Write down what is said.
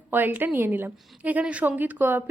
অয়েলটা নিয়ে নিলাম। এখানে সঙ্গীত।